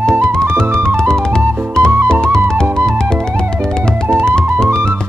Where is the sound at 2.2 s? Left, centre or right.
Centre.